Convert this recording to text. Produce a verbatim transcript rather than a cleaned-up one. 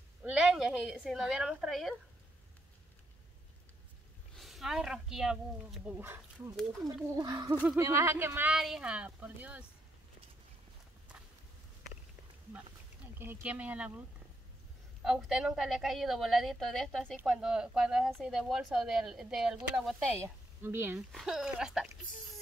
Leñas, y si no hubiéramos traído. Ay, rosquilla, bu, bu, bu, bu. Te vas a quemar, hija, por Dios. Va, hay que se queme ya la bruta. ¿A usted nunca le ha caído voladito de esto así cuando, cuando es así de bolsa o de, de alguna botella? Bien. Hasta.